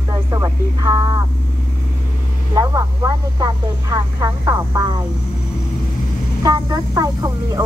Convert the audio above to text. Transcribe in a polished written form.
โดยสวัสดิภาพ และหวังว่าในการเดินทางครั้งต่อไป การรถไฟคงมีโอ